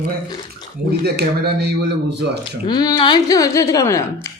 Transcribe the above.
মুড়িতে camera নেই বলে বুঝতে পারছো না। আমি তো হচ্ছে ক্যামেরা।